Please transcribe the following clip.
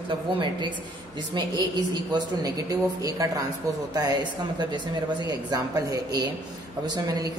मतलब वो मैट्रिक्स जिसमें A is equal to negative of A का ट्रांसपोज होता है। इसका मतलब जैसे मेरे पास एक एग्जांपल है A, अब इसमें मैंने लिखा।